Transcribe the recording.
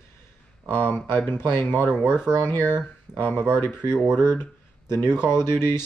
I've been playing Modern Warfare on here. I've already pre-ordered the new Call of Duty.